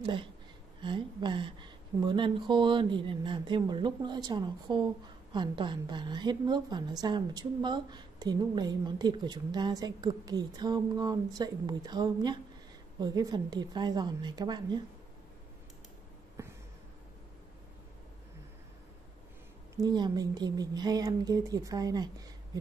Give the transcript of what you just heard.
Đây, đấy, và muốn ăn khô hơn thì làm thêm một lúc nữa cho nó khô hoàn toàn và nó hết nước và nó ra một chút mỡ, thì lúc đấy món thịt của chúng ta sẽ cực kỳ thơm ngon, dậy mùi thơm nhé. Với cái phần thịt vai giòn này các bạn nhé. Như nhà mình thì mình hay ăn cái thịt vai này.